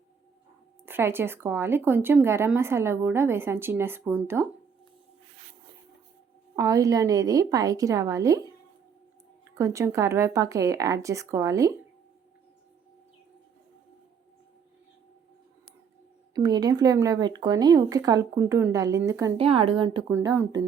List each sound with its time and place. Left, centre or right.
0.9 s speech: centre
6.6 s speech: centre
16.3 s speech: centre
19.4 s a woman's voice: right
20.0 s speech: centre